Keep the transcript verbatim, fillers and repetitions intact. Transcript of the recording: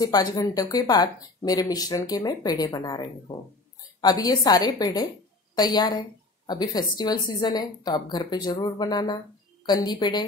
पाँच घंटों के बाद मेरे मिश्रण के मैं पेड़े बना रही हूँ। अभी ये सारे पेड़े तैयार हैं। अभी फेस्टिवल सीजन है तो आप घर पे जरूर बनाना कंदी पेड़े।